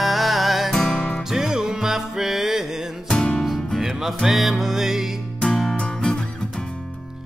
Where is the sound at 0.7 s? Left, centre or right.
Centre.